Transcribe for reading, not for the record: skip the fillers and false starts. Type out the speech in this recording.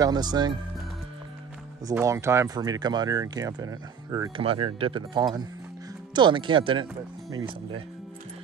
On this thing. It was a long time for me to come out here and camp in it, or come out here and dip in the pond. Still haven't camped in it, but maybe someday.